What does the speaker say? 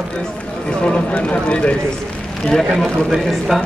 Y solo nunca nos dejes. Y ya que nos proteges tanto,